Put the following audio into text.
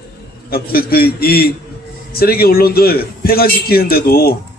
아무튼 이 쓰레기 언론들 폐간시키는데도.